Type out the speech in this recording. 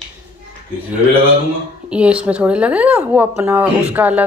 किसी में भी लगा दूंगा। ये इसमें थोड़ी लगेगा, वो अपना उसका अलग।